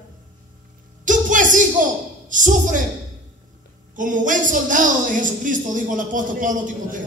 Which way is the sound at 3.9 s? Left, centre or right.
Right.